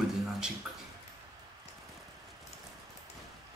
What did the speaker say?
Znači.